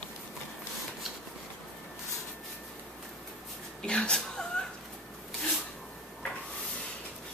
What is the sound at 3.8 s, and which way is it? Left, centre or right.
Speech, centre.